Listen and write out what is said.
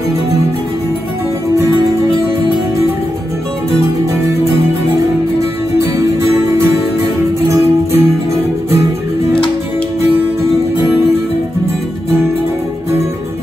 (no speech)